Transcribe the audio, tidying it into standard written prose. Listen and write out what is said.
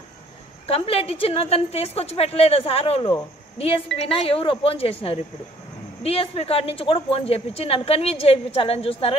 Complaint ఇచ్చిన అతను తీసుకొచ్చి పెట్టలేదా సార్ వాళ్ళు? డిఎస్పీనా ఎవరో ఫోన్ చేసినారు. ఇప్పుడు డిఎస్పీ కార్డు నుంచి కూడా ఫోన్ చేయించి నన్ను కన్విన్స్ చేయించాలని చూస్తున్నారు.